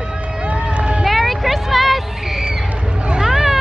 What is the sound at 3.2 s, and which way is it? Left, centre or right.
Vehicle, centre.